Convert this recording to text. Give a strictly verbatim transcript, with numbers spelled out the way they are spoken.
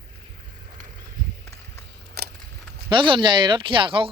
แล้วส่วนใหญ่รถขยะเขา